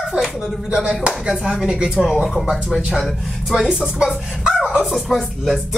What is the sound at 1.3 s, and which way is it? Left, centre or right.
Speech, centre.